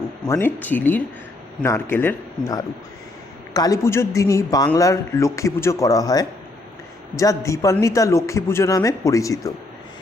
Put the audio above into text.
মানে চিলির নারকেলের নাড়ু। কালী পুজোর দিনই বাংলার লক্ষ্মী পুজো করা হয়, যা দীপান্বিতা লক্ষ্মী পুজো নামে পরিচিত।